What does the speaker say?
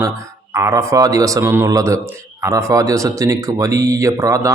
അറഫ ദിവസമെന്നുള്ളത്. അറഫ ദിവസത്തിന് വലിയ പ്രാധാന്യം.